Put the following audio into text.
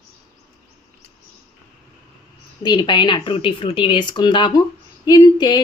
దీనిపైన tutti frutti వేసుకుందాము. ఇంతే.